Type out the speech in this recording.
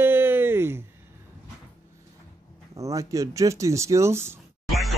I like your drifting skills.